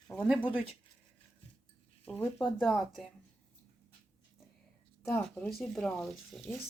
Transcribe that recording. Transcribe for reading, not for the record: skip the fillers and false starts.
Вони будуть випадати. Так, розібралися. І